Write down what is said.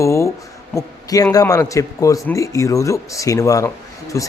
ముఖ్యంగా మనం చెప్పుకోవాల్సింది ఈరోజు శనివారం. చూసారు.